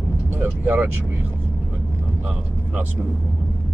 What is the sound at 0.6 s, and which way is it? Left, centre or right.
Speech, right.